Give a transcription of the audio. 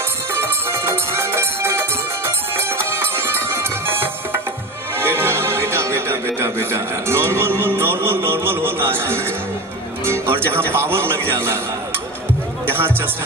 बेटा बेटा बेटा बेटा बेटा, normal normal normal होता है, और जहाँ पावर लग जाला, जहाँ चश्मा।